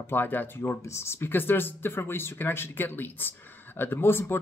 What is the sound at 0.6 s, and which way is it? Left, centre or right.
Speech, left.